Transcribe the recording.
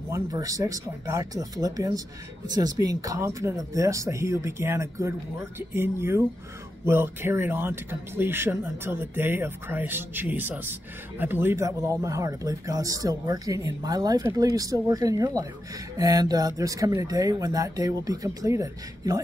1 verse 6, going back to the Philippians, it says, being confident of this, that he who began a good work in you will carry it on to completion until the day of Christ Jesus. I believe that with all my heart. I believe God's still working in my life. I believe he's still working in your life. And there's coming a day when that day will be completed. You know,